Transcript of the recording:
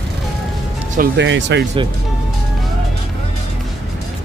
चलते हैं इस साइड से।